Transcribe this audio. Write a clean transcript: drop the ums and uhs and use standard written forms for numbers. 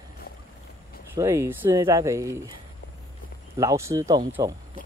所以室内栽培劳师动众。